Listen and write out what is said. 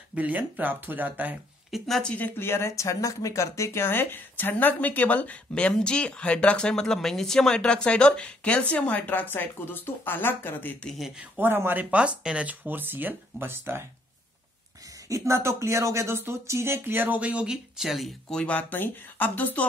विलयन प्राप्त हो जाता है। इतना चीजें क्लियर है। छन्नक में करते क्या है, छन्नक में केवल Mg hydroxide मतलब मैग्नीशियम हाइड्रोक्साइड और कैल्शियम हाइड्रोक्साइड को दोस्तों अलग कर देते हैं और हमारे पास NH4Cl बचता है। इतना तो क्लियर हो गया दोस्तों, चीजें क्लियर हो गई होगी। चलिए कोई बात नहीं। अब दोस्तों।